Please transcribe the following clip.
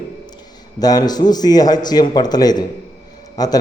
దాన్ని చూసి ఆశ్చర్యం పడతలేదు. అతని.